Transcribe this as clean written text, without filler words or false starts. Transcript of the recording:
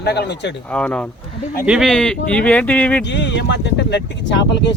ఎండాకాలం ఇచ్చాడు. అవునవును. ఇవి ఏంటి ఇవి? ఏమంటే నట్టికి చేపలకి.